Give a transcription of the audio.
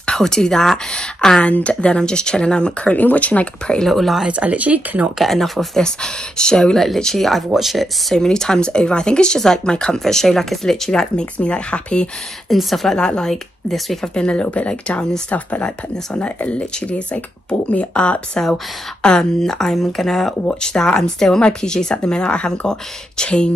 I'll do that, and then I'm just chilling. I'm currently watching like Pretty Little Liars. I literally cannot get enough of this show. Like literally I've watched it so many times over. I think it's just like my comfort show. Like it's literally like makes me like happy and stuff like that. Like this week I've been a little bit like down and stuff, but like putting this on, like it literally is like brought me up. So I'm gonna watch that. I'm still in my PJs at the minute. I haven't got changed.